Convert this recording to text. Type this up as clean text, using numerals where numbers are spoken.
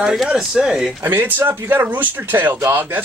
I gotta say, I mean, it's up. You got a rooster tail, dog. That's